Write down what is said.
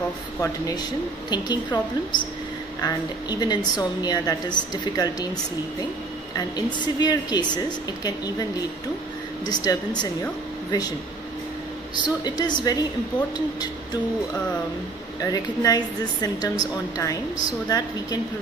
Of coordination, thinking problems, and even insomnia, that is difficulty in sleeping. And in severe cases, it can even lead to disturbance in your vision. So it is very important to recognize these symptoms on time so that we can